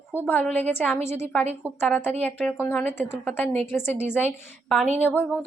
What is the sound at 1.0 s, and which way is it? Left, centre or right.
Speech, left.